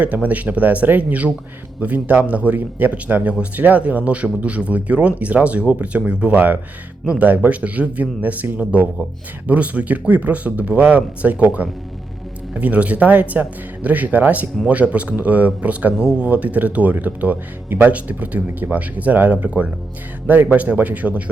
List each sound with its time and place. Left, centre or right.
0.0 s speech: right